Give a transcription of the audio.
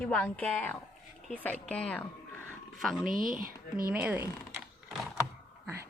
ที่วางแก้ว ที่ใส่แก้ว ฝั่งนี้มีไหมเอ่ย อ่ะ